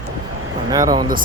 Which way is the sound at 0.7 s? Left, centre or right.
Centre.